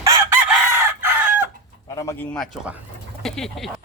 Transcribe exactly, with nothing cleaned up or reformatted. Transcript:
Para maging macho ka.